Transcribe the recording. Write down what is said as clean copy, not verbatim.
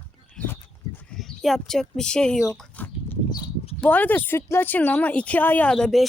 Yapacak bir şey yok. Bu arada sütlaçın ama iki ayağı da 5.